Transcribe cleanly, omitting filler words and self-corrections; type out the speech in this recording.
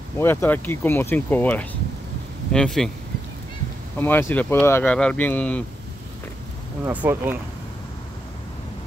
Voy a estar aquí como 5 horas. En fin, vamos a ver si le puedo agarrar bien una foto.